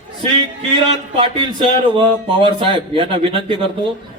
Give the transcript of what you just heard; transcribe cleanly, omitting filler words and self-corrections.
Shri Kiran Patil sir व पवार साहेब यांना विनंती करतो.